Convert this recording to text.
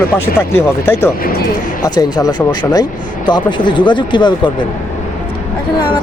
পাশে থাকলেই হবে, তাই তো? জি। আচ্ছা, ইনশাল্লাহ সমস্যা নাই। তো আপনার সাথে যোগাযোগ কিভাবে করবেন? আসলে আমার